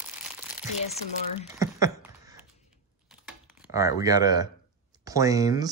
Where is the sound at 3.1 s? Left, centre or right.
Centre.